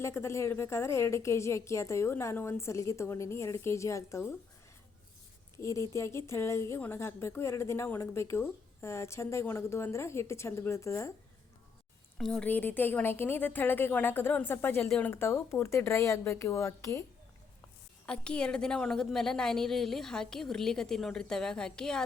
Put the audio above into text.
ಲೆಕ್ಕದಲ್ಲಿ ಹೇಳಬೇಕಾದ್ರೆ 2 ಕೆಜಿ ಅಕ್ಕಿ ಆತವು. ನಾನು ಒಂದು ಸಲಿಗೆ ತೊಗೊಂಡಿನಿ, 2 ಕೆಜಿ ಆಗ್ತಾವು. ಈ ರೀತಿಯಾಗಿ ತೆಳ್ಳಗೆ ಒಣಗಿ ಹಾಕಬೇಕು. 2 ದಿನ ಒಣಗಬೇಕು. ಚೆಂದಾಗಿ ಒಣಗದು ಅಂದ್ರೆ ಹಿಟ್ಟು ಚಂದ ಬೀಳ್ತದೆ ನೋಡ್ರಿ. ಈ ರೀತಿಯಾಗಿ ಒಣಹಾಕಿನಿ. ಇದು ತೆಳ್ಳಗೆ ಒಣಹಾಕಿದ್ರೆ ಒಂದು ಸ್ವಲ್ಪ ಜಲ್ದಿ ಒಣಗ್ತಾವು. ಪೂರ್ತಿ ಡ್ರೈ ಆಗಬೇಕು ಇವು ಅಕ್ಕಿ. ಅಕ್ಕಿ 2 ದಿನ ಒಣಗಿದ ಮೇಲೆ ನಾನು ಇಲ್ಲಿ ಹಾಕಿ ಹುರ್ಲಿಕತ್ತೀನಿ ನೋಡ್ರಿ, ತವ್ಯಾಗ ಹಾಕಿ.